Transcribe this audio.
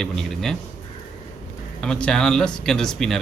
பண்ணிக்கிடுங்க. நம்ம சேனலில் chicken recipe நிறைய.